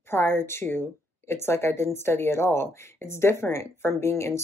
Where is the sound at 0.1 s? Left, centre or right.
Left.